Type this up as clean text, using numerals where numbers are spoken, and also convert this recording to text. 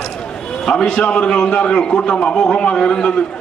அமித்ஷா அவர்கள் வந்தார்கள், கூட்டம் அமோகமாக இருந்தது.